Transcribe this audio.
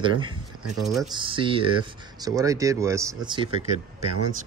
I go, let's see if, so what I did was, let's see if I could balance.